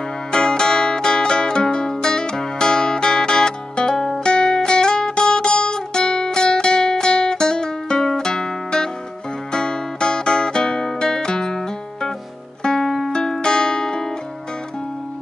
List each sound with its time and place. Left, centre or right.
0.3 s zither: centre
4.2 s music: left; by 13.1 s centre
13.1 s music: centre